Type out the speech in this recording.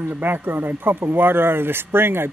In the background, I'm pumping water out of the spring. I